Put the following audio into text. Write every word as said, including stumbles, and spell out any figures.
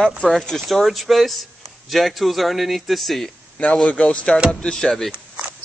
Up for extra storage space. Jack tools are underneath the seat. Now we'll go start up the Chevy.